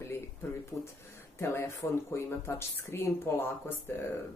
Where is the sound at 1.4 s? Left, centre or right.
Left.